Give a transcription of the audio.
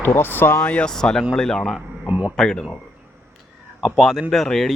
തുറസായ സ്ഥലങ്ങളിലാണ് മുട്ടയിടുന്നത്. അപ്പോൾ അതിന്റെ.